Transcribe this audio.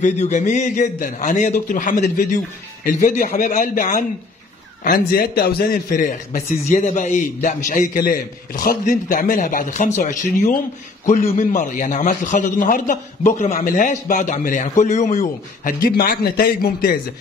فيديو جميل جدا. عن إيه يا دكتور محمد الفيديو؟ الفيديو يا حبايب قلبي عن زيادة أوزان الفراخ، بس الزيادة بقى إيه؟ لا مش اي كلام. الخلطة دي انت تعملها بعد 25 يوم، كل يومين مرة. يعني عملت الخلطة دي النهارده، بكره ما اعملهاش، بعده اعملها، يعني كل يوم ويوم هتجيب معاك نتائج ممتازة.